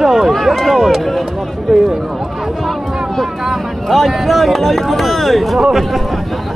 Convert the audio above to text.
Rồi, biết rồi. Rồi, rồi, rồi, rồi.